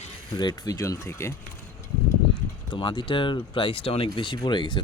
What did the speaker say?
Red pigeon থেকে। তো মাদিটার প্রাইসটা অনেক বেশি পড়ে গেছে।